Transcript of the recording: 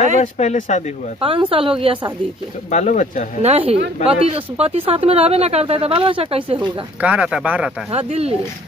वर्ष पहले शादी हुआ था? 5 साल हो गया शादी के। तो बालो बच्चा है? नहीं, पति साथ में रहबे ना करता है तो बाल बच्चा कैसे होगा? कहाँ रहता है? बाहर रहता है? हाँ, दिल्ली।